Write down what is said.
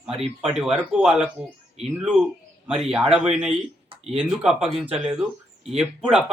మరి ఇప్పటి వరకు వాళ్లకు ఇండ్లు మరి ఏడబోయినాయి, ఎందుకు అప్పగించలేదు, ఎప్పుడు?